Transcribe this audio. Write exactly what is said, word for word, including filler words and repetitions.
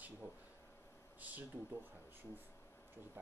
气候，湿度都很舒服，就是。